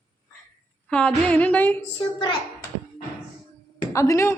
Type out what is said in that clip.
ആദ്യം എങ്ങനെയുണ്ടായി? സൂപ്പർ. അതിനു.